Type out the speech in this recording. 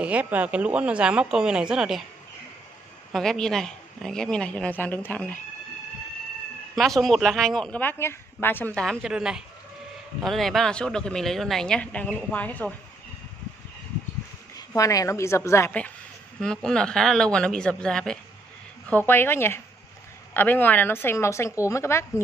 Ghép vào cái lũa nó dáng móc câu như này rất là đẹp. Và ghép như này. Đấy, ghép như này cho nó dáng đứng thẳng này. Mã số 1 là hai ngọn các bác nhé, 380 cho đơn này. Đó, đơn này bác nào chốt được thì mình lấy đơn này nhé. Đang có nụ hoa hết rồi. Hoa này nó bị dập dạp ấy, nó cũng là khá là lâu và nó bị dập dạp ấy. Khó quay quá nhỉ. Ở bên ngoài là nó xanh, màu xanh cốm ấy các bác.